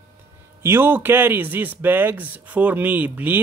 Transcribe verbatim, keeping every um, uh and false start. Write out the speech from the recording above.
You carry these bags for me, please.